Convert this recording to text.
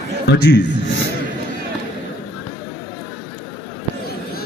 Aziz.